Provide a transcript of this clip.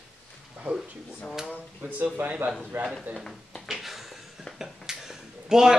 What's so funny about this rabbit thing? But.